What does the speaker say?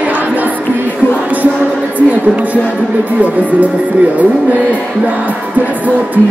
חייב להספיק כל מה שהעולם מציע, כל מה שהאוויר מגיע וזה לא מפריע, הוא מלטף אותי.